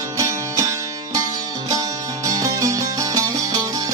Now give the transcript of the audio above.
(no speech)